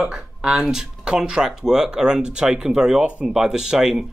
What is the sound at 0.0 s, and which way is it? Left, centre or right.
Speech, centre.